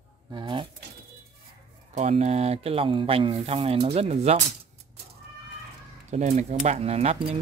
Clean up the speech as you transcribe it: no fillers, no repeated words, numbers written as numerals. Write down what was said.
Đấy. Còn cái lòng vành trong này nó rất là rộng, cho nên là các bạn lắp những.